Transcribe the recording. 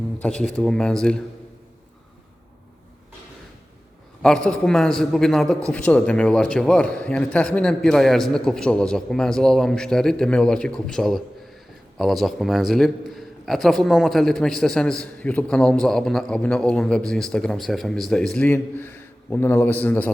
Təklifdir bu mənzil. Artıq bu mənzil, bu binada kupça da demək olar ki var. Yəni təxminən bir ay ərzində kupça olacaq. Bu mənzili alan müştəri demək olar ki, kupçalı alacaq bu mənzili. Ətraflı məlumat əldə etmək istəsəniz YouTube kanalımıza abunə olun və bizi Instagram səhifəmizdə izləyin. Bundan əlavə sizin də.